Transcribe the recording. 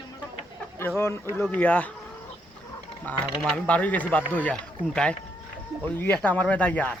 এখন অইলো গিয়া, মা গো মা, আমি বারোই গেছি বাধ্য অইয়া কুনটায়। ওই একটা আমার বায় দাইয়ার।